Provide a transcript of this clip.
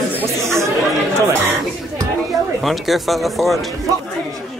Want to go further forward?